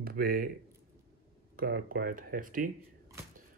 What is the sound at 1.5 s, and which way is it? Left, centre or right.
Speech, right.